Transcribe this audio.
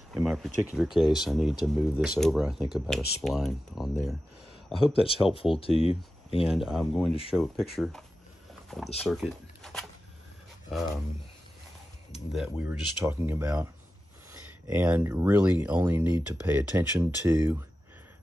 In my particular case, I need to move this over, I think, about a spline on there. I hope that's helpful to you, and I'm going to show a picture of the circuit that we were just talking about, and really only need to pay attention to